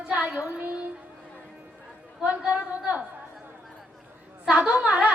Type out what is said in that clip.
चहा घेऊन मी कोण करत होत? साधू महाराज.